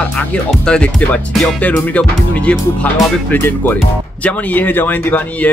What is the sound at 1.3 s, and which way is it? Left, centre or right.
Speech, centre.